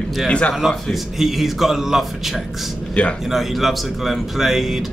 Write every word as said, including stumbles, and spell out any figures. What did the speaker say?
Yeah, he's I love his. He, he's got a love for checks. Yeah. You know, he loves a Glen Plaid.